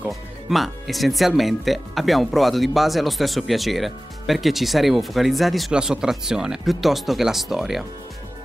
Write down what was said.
Ma essenzialmente abbiamo provato di base lo stesso piacere, perché ci saremo focalizzati sulla sottrazione piuttosto che la storia.